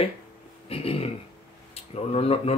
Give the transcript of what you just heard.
No, no, no, no.